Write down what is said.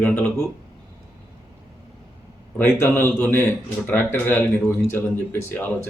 గంటలకు రైతన్నలతోనే ఒక tractor rally నిర్వహించాలని చెప్పేసి ఆలోచన.